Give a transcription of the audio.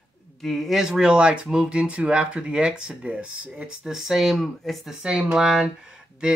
the Israelites moved into after the Exodus. It's the same land.